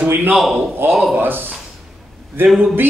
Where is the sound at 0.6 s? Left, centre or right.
Right.